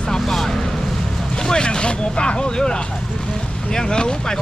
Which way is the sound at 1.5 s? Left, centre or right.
Left.